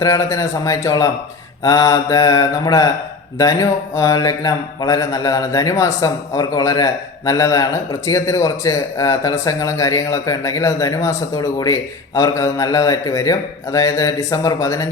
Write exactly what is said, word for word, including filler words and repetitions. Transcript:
ഉത്രാടത്തിനെ സംബന്ധിച്ചോളം ആ, ദ- നമ്മുടെ ധനു ആ, ലഗ്നം വളരെ നല്ലതാണ്. ധനുമാസം അവർക്ക് വളരെ നല്ലതാണ്. വൃശ്ചികത്തിൽ കുറച്ച് ആ, തടസ്സങ്ങളും കാര്യങ്ങളൊക്കെ ഉണ്ടെങ്കിൽ അത് ധനുമാസത്തോടു കൂടി അവർക്കത് നല്ലതായിട്ട് വരും. അതായത് ഡിസംബർ പതിനഞ്ച്.